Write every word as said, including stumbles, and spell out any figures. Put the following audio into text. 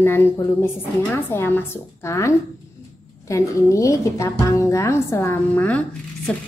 Bolu mesesnya saya masukkan dan ini kita panggang selama.